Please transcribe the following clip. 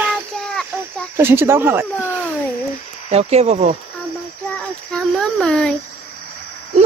Pra gente dar um rolê. Mamãe. É o que, vovô? Mamãe.